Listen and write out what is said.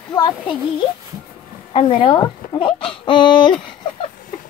Block Piggy. A little, okay, and.